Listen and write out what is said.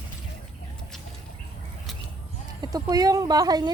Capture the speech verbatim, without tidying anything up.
Ito po yung bahay nila.